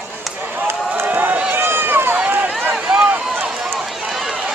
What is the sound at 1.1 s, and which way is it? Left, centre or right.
Run, right.